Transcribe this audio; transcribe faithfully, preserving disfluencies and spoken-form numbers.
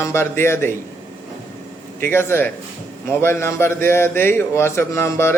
Number দিয়ে দেই, ঠিক আছে? মোবাইল নাম্বার দিয়ে দেই, হোয়াটসঅ্যাপ নাম্বার।